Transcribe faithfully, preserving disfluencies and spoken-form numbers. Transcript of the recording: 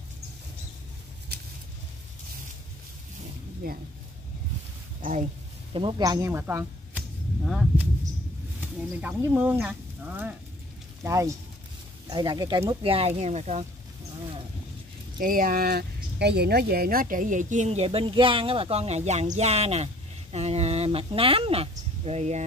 Đây, cái mút gai nha bà con. Đó. Này mình trồng với mương nè. Đó. Đây. Đây là cái cây mút gai nha bà con. Đó. Cái à, cây gì nó về nó trị về chuyên về bên gan đó bà con nè, vàng da nè, à, mặt nám nè, rồi.